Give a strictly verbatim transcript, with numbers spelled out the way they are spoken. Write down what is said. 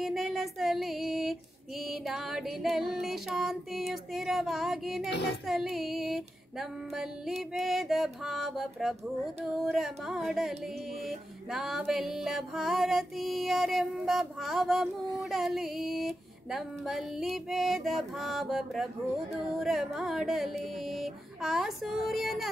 ನೆಲೆಸಲಿ, ಈ ನಾಡಿನಲ್ಲಿ ಶಾಂತಿಯು ಸ್ಥಿರವಾಗಿ ನೆಲೆಸಲಿ, ನಮ್ಮಲ್ಲಿ ಭೇದ ಭಾವ ಪ್ರಭು ದೂರ ಮಾಡಲಿ, ನಾವೆಲ್ಲ ಭಾರತೀಯರೆಂಬ ಭಾವ ಮೂಡಲಿ, ನಮ್ಮಲ್ಲಿ ಭೇದ ಭಾವ ಪ್ರಭು ದೂರ ಮಾಡಲಿ. ಆ ಸೂರ್ಯನ.